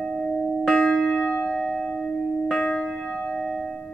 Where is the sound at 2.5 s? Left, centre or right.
Centre.